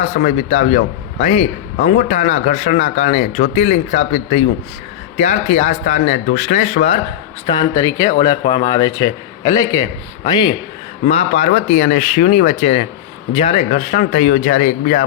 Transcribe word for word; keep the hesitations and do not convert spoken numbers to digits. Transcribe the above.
સમય વિતાવ્યો. અહીં અંગૂઠાના ઘર્ષણના કારણે જ્યોતિર્લિંગ સ્થાપિત થયું. ત્યારથી આ સ્થાનને ઘૃષ્ણેશ્વર સ્થાન તરીકે ઓળખવામાં આવે છે. એટલે કે અહીં મા પાર્વતી અને શિવની વચ્ચે જ્યારે ઘર્ષણ થયું, જ્યારે એકબીજા.